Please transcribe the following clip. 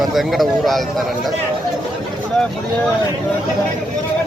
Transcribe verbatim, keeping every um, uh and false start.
வந்து எங்கட ஊர் ஆள் தானே.